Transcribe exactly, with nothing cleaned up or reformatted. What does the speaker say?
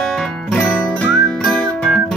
(no speech)